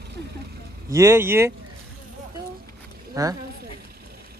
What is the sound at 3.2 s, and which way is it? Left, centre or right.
Speech, centre.